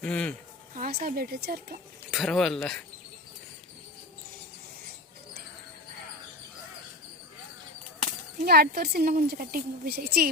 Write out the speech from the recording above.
ஆசா plate வச்சு அறுத்தோம். பரவாயில்ல. இங்கே அடுத்த வருஷம் இன்னும் கொஞ்சம் கட்டி.